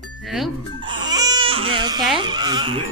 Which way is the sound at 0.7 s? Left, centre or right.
Centre.